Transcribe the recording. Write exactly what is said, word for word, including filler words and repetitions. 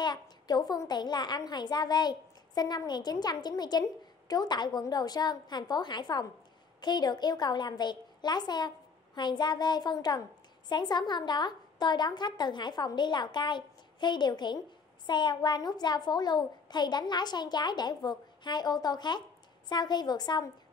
Chủ phương tiện là anh Hoàng Gia V, sinh năm một nghìn chín trăm chín mươi chín, trú tại quận Đồ Sơn, thành phố Hải Phòng. Khi được yêu cầu làm việc, lái xe Hoàng Gia V phân trần. Sáng sớm hôm đó, tôi đón khách từ Hải Phòng đi Lào Cai. Khi điều khiển xe qua nút giao phố Lưu thì đánh lái sang trái để vượt hai ô tô khác. Sau khi vượt xong,